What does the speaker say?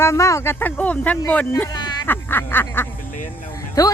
ป้าเมาก็ทั้งอุ้มทั้งบ่น เป็นเลนแล้ว ทุ